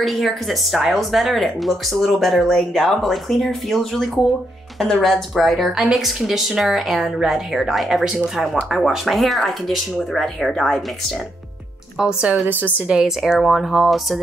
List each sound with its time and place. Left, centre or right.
0.0 s speech: centre
12.0 s speech: centre
12.4 s a woman's voice: right
12.8 s speech: centre